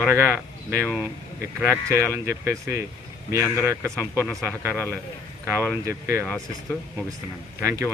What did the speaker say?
త్వరగా మేము క్రాక్ చేయాలని చెప్పేసి మీ అందరి యొక్క సంపూర్ణ సహకారాలు కావాలని చెప్పి ఆశిస్తూ ముగిస్తున్నాను. Thank you.